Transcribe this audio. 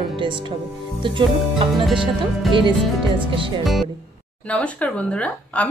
Test হবে। তো চলুন আপনাদের সাথেও এই রেসিপিটি আজকে শেয়ার করি। নমস্কার বন্ধুরা, আমি